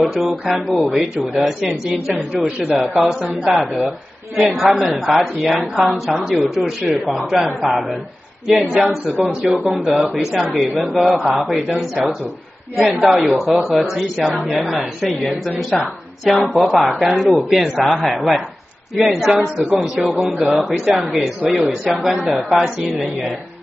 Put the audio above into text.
州堪布为主的现今正住世的高僧大德，愿他们法体安康，长久住世，广转法轮。愿将此共修功德回向给温哥华慧灯小组，愿道友和合吉祥圆满，顺缘增上，将佛法甘露遍洒海外。愿将此共修功德回向给所有相关的发心人员。